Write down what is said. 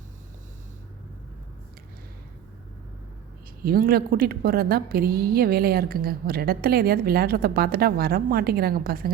இவங்களை கூட்டிகிட்டு போகிறது தான் பெரிய வேலையாக இருக்குங்க. ஒரு இடத்துல எதையாவது விளையாடுறத பார்த்துட்டா வர மாட்டேங்கிறாங்க பசங்க.